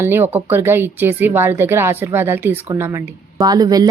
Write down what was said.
ఒక్కొక్కరుగా ఇచ్చేసి వారి దగ్గర ఆశీర్వాదాలు తీసుకున్నామండి. వాళ్ళు.